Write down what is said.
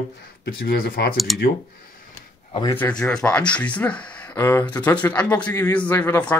Beziehungsweise Fazitvideo. Aber jetzt werde ich erstmal anschließen. Das soll es für das Unboxing gewesen sein, wenn ihr Fragen